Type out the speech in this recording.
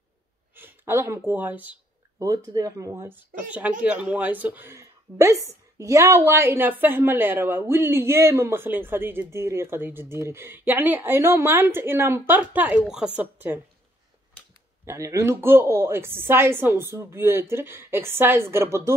Ad wax makuu hayso, awoodtaday wax muu hayso, afshaxankii wax muu hayso. Bas yaa waa inaa fahma lee rabaa. Wiligee ma maqlin Khadiija Diiri, Khadiija Diiri. Yacni inoo maanta inaan bartaa igu khasabteen, yani cunugo oo exercise usuubiyo tiri, exercise garbado.